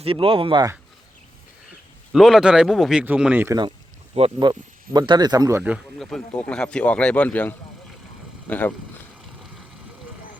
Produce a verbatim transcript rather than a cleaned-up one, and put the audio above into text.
สิบโลผมว่า โลละเท่าไหร่บุบกพริกทุงมื้อนี้พี่น้องบ่บ่บ่ทันได้สำรวจอยู่ฝนก็เพิ่งตกนะครับที่ออกไรบ่อนเพียง นะครับ